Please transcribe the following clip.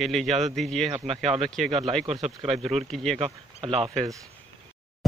के लिए इजाज़त दीजिए, अपना ख्याल रखिएगा, लाइक और सब्सक्राइब ज़रूर कीजिएगा। अल्लाह हाफिज़।